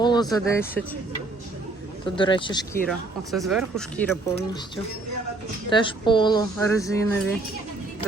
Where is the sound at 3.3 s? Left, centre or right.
Centre.